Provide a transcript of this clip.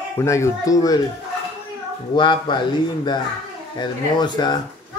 Una youtuber guapa, linda, hermosa.